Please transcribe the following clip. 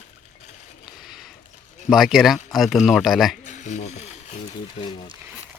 ബാക്കി തരാം, അത് തിന്നോട്ടെ അല്ലേ? തിന്നോട്ടെ. തീറ്റ.